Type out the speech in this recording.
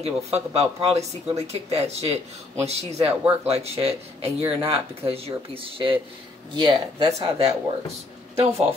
Give a fuck about probably secretly kick that shit when she's at work like shit and you're not because you're a piece of shit. Yeah, that's how that works. Don't fall.